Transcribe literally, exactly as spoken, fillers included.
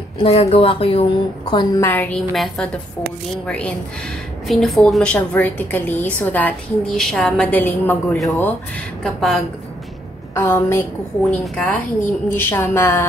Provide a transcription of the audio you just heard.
Nagagawa ko yung KonMari method of folding wherein fino-fold mo siya vertically so that hindi siya madaling magulo kapag uh, may kukunin ka. Hindi, hindi siya ma